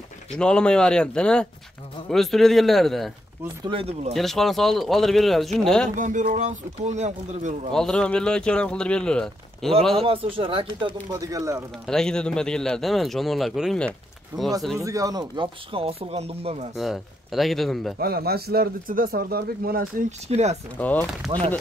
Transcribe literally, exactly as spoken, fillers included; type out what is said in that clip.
Shuni olmay variantdan, ha? O'zi to'laydiganlarida. O'zi to'laydi bular. Kelish qolinsa oldirib beraveramiz, shunda. Oldirib ham beraveramiz, ukolni ham qildirib beraveramiz. Oldirib ham berilaveradi, ikkovini ham qildirib berilaveradi. Endi bular hammasi o'sha raketa dumba deganlaridan. Raketa dumba deganlaridan, mana jonivorlar ko'ringlar. Dumbasi o'ziga uni yopishgan, osilgan dumba emas. Ha, raketa dumba. Mana mana shularning ichida Sardorbek mana shu eng kichkinasi. Hop. Mana.